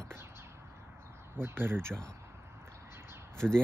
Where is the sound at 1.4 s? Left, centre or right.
Right.